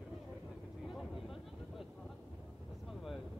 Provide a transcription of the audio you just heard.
Das machen wir.